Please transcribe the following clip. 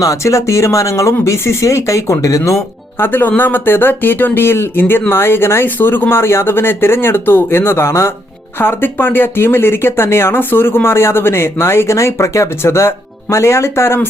ചില തീരുമാനങ്ങളും BCCI കൈക്കൊണ്ടിരുന്നു. അതിലൊന്നാമത്തേത് T20യിൽ Indian നായകനായി സൂര്യകുമാർ യാദവിനെ തിരഞ്ഞെടുത്തു എന്നതാണ്. ഹാർദിക് പാണ്ഡ്യ ടീമിലിരിക്കെ തന്നെയാണ് സൂര്യകുമാർ യാദവിനെ നായകനായി പ്രഖ്യാപിച്ചത്. മലയാളി താരം